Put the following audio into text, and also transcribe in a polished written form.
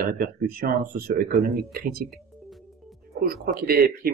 Répercussions socio-économiques critiques. Du coup, je crois qu'il est